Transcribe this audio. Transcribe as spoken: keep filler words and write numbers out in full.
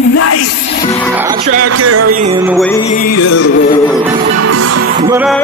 Nice. I tried carrying the weight of the world, but I.